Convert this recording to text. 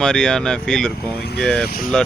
மாதிரியான ஃபீல் இருக்கும். இங்கே ஃபுல்லாக.